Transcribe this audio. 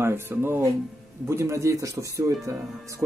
Все, но будем надеяться, что все это в скором.